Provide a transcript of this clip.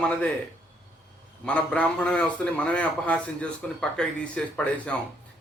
మనదే, మన బ్రాహ్మణ వ్యవస్థని మనమే అపహాస్యం చేసుకుని పక్కకి తీసేసి పడేసాం.